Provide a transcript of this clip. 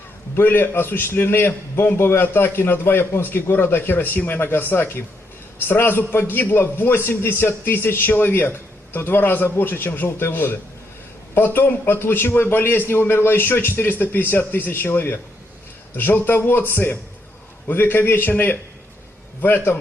Были осуществлены бомбовые атаки на два японских города Хиросима и Нагасаки. Сразу погибло 80 тысяч человек, это в два раза больше, чем «Желтые воды». Потом от лучевой болезни умерло еще 450 тысяч человек. Желтоводцы увековечены в этом.